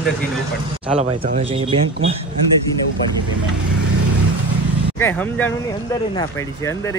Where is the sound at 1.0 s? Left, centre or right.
Centre.